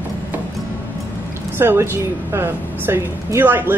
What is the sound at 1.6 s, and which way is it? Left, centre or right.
Speech, right.